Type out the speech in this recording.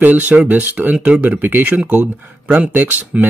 Service to enter verification code from text.